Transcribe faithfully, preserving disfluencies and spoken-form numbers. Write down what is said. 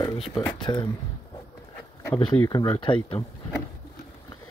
But um, obviously you can rotate them.